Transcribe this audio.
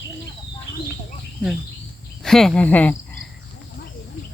อืม